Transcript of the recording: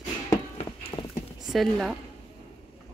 Celle-là.